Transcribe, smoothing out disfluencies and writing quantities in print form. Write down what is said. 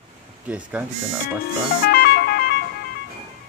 Okey, sekarang kita nak pasang.